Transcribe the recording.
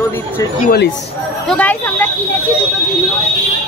দিচ্ছে, কি বলিস? তো গাইস আমরা কিনেছি দুটো জিনিস।